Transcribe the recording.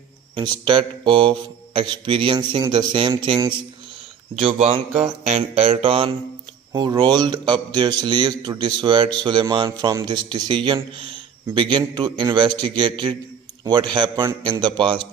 Instead of experiencing the same things, Jovanka and Ertan, who rolled up their sleeves to dissuade Suleiman from this decision, begin to investigate what happened in the past.